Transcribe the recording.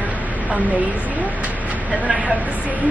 Amazing. And then I have the same